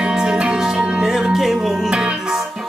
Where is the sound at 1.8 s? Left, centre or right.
Centre.